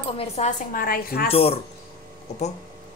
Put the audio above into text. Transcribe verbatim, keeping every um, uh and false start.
Pemirsa, sing marai khas. Kencur. Apa?